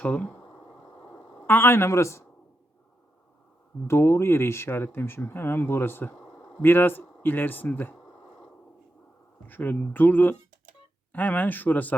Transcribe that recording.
Açalım. Aa, aynen burası. Doğru yere işaretlemişim. Hemen burası. Biraz ilerisinde. Şöyle durdu. Hemen şurası.